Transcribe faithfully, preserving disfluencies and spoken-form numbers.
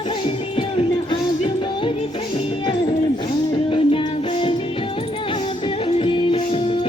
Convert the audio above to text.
નાવલિયો ન આવ્યો મોરી સૈયર, મારો નાવલિયો ન આવ્યો રે.